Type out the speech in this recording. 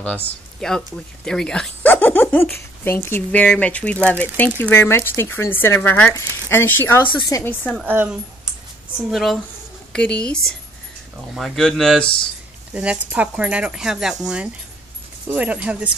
Of us. Oh, there we go. Thank you very much. We love it. Thank you very much. Thank you from the center of our heart. And then she also sent me some little goodies. Oh my goodness. And that's popcorn. I don't have that one. Ooh, I don't have this.